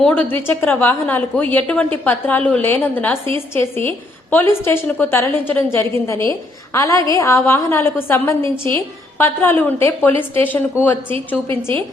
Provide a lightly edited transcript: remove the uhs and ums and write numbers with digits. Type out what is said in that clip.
3 ద్విచక్ర వాహనాలకు ఎటువంటి పత్రాలు లేనందున సీజ్ చేసి పోలీస్ స్టేషన్కు తరలించడం జరిగిందని, అలాగే ఆ వాహనాలకు సంబంధించి పత్రాలు ఉంటే పోలీస్ స్టేషన్కు వచ్చి చూపించి.